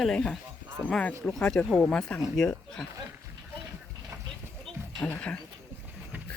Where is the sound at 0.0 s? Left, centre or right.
Centre.